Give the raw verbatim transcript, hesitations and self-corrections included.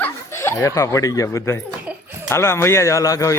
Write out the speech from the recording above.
હેઠા પડી ગયા બધા. હાલો, આમ વૈયા જાઓ, હાલો આગળ.